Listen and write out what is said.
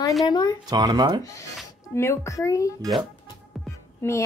Tynamo. Tynamo. Milcery. Yep.